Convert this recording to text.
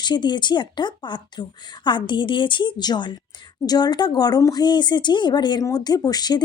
বসিয়ে দিয়েছি একটা পাত্র আর দিয়ে দিয়েছি জল। জলটা গরম হয়ে এসেছে, এবার এর মধ্যে বসিয়ে।